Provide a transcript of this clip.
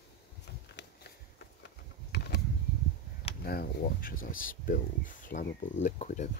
Now watch as I spill flammable liquid everywhere.